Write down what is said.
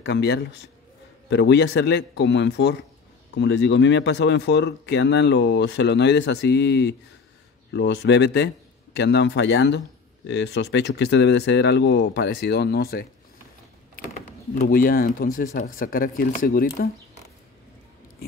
Cambiarlos. Pero voy a hacerle como en Ford. Como les digo, a mí me ha pasado en Ford que andan los solenoides así, los VVT, que andan fallando. Sospecho que este debe de ser algo parecido, no sé. Lo voy a entonces a sacar aquí el segurito. Y